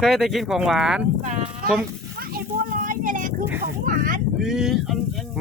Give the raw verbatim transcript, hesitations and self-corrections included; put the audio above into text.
เคยแต่กินของหวาน ผม ว่าไอ้บัวลอยเนี่ยแหละคือของหวาน นี่อันอัน